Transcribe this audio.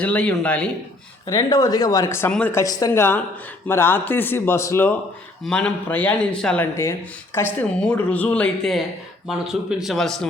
ప్రజలై ఉండాలి. రెండవదిగా వారికి ఖచ్చితంగా మరి ఆర్టీసీ బస్సులో మనం ప్రయాణించాలంటే ఖచ్చితంగా 3 రుజువులు అయితే మనం చూపించవలసిన.